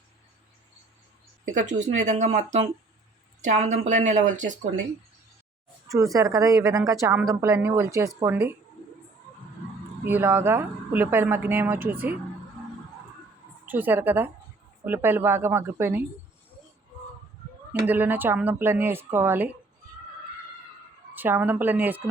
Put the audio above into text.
ఇక్కడ చూసిన విధంగా మొత్తం చామదుంపలన్నీ ఇలా ఒలిచేసుకోండి. చూసారు కదా, ఈ విధంగా చామదుంపలన్నీ ఒలిచేసుకోండి. ఈలోగా ఉల్లిపాయలు మగ్గినాయేమో చూసారు కదా, ఉల్లిపాయలు బాగా మగ్గిపోయినాయి. ఇందులోనే చామదుంపలన్నీ వేసుకోవాలి. చామదుంపలన్నీ వేసుకుని.